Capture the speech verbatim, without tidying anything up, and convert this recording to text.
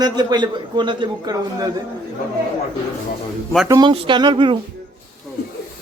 कोणातले पहिले कोणातले बुक्कड होऊन जाते. वाटू मग स्कॅनर फिरू.